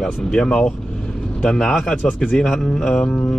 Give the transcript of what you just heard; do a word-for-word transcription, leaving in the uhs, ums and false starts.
Lassen. Wir haben auch danach, als wir es gesehen hatten, ähm,